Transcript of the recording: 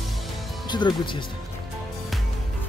Ce drăguț este!